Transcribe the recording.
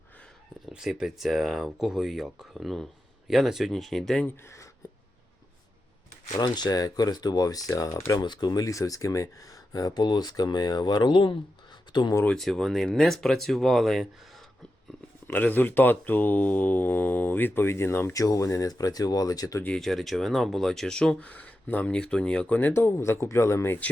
Сипеться в кого і як. Ну, я на сьогоднішній день раніше користувався прямо з мелісовськими полосками варолом. В тому році вони не спрацювали. Результату відповіді нам, чого вони не спрацювали, чи то діюча речовина була, чи що, нам ніхто ніяко не дав. Закупляли ми.